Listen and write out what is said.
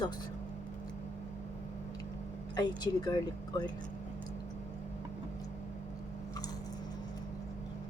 Sauce. Ay, chili garlic oil.